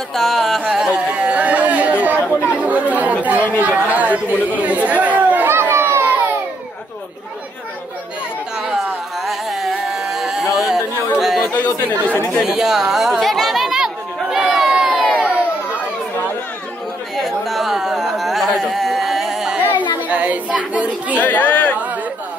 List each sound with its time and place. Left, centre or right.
0.1 s music: centre
0.9 s chatter: centre; by 6.2 s right
8.6 s a sound: centre
11.1 s chatter: centre
11.5 s chatter: left
12.4 s chatter: centre
15.2 s crowd: right
17.2 s a sound: centre
20.1 s a sound: right
21.2 s speech: left